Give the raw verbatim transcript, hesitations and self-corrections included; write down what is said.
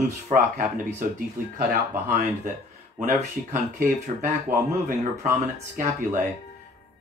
Loose frock happened to be so deeply cut out behind that whenever she concaved her back while moving, her prominent scapulae.